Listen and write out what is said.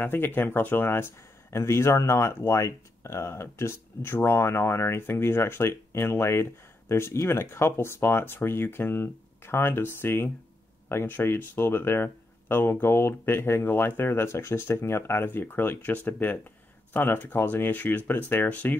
I think it came across really nice. And these are not like just drawn on or anything. These are actually inlaid. There's even a couple spots where you can kind of see. I can show you just a little bit there. That little gold bit hitting the light there, that's actually sticking up out of the acrylic just a bit. It's not enough to cause any issues, but it's there. So you